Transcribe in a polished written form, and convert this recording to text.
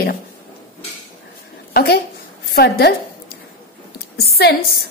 Okay, further, since